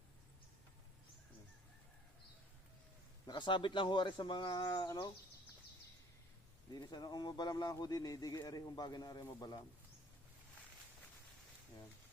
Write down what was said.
Nakasabit lang ho ari sa mga ano. Di sa ano, mabalam lang ho din eh. Di ari kung bagay na ari mabalam. Yan.